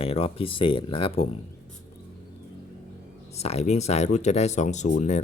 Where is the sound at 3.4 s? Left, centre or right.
Left.